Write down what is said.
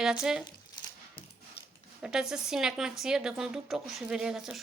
গেছে। এটা হচ্ছে সিনাকনাক্সিয়া, দেখুন দুটো কুশি বেরিয়ে গেছে।